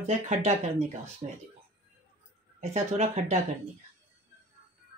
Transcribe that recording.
खड्डा करने का उसमें, देखो ऐसा थोड़ा खड्डा करने का।